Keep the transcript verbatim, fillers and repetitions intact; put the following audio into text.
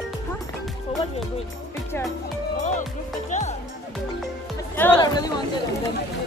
Huh? For what we are going? Picture. Oh, group picture. That's what I really wanted. And then.